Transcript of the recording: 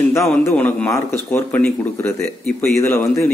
தான் வந்து உனக்கு மார்க் ஸ்கோர் பண்ணி கொடுக்குறது. இப்போ இதில் வந்து.